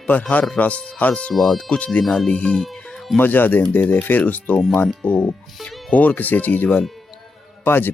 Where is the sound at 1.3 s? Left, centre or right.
Centre.